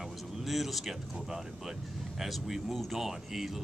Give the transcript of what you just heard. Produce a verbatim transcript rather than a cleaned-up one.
I was a little skeptical about it, but as we moved on, he.